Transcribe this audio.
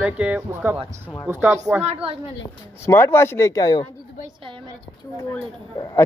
कि उसका smart watch में लेके। स्मार्ट वॉच लेके आए हो? हाँ जी, दुबई से आया मेरे चाचू, वो लेके।